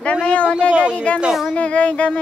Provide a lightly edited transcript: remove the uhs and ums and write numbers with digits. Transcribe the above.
ダメよ、おねだりダメ、おねだりダメ。